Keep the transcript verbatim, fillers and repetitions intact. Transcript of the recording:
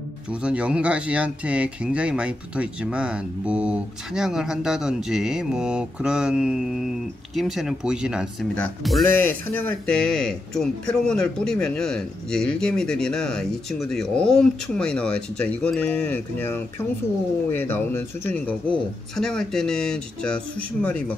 우선 연가시한테 굉장히 많이 붙어 있지만 뭐 사냥을 한다든지 뭐 그런 낌새는 보이지는 않습니다. 원래 사냥할 때 좀 페로몬을 뿌리면은 이제 일개미들이나 이 친구들이 엄청 많이 나와요. 진짜 이거는 그냥 평소에 나오는 수준인 거고, 사냥할 때는 진짜 수십 마리 막